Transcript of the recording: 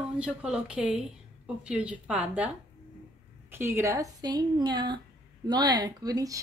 Onde eu coloquei o fio de fada. Que gracinha! Não é? Que bonitinho.